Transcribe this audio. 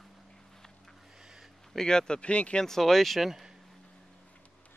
We got the pink insulation.